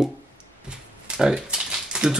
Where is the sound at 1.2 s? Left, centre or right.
Right.